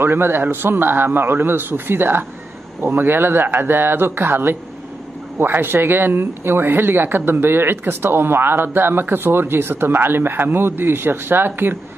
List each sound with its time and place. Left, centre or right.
0.0 s speech: right